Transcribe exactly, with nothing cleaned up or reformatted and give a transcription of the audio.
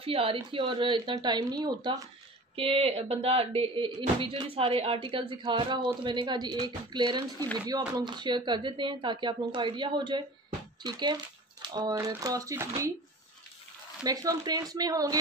आ रही थी और इतना टाइम नहीं होता कि बंदा इंडिविजुअली सारे आर्टिकल दिखा रहा हो, तो मैंने कहा जी एक क्लियरेंस की वीडियो आप लोगों को शेयर कर देते हैं ताकि आप लोगों को आइडिया हो जाए, ठीक है। और क्रॉस स्टिच भी मैक्सिमम प्रिंट्स में होंगे।